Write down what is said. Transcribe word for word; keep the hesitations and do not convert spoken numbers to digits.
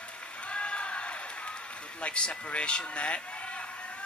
Good leg separation there.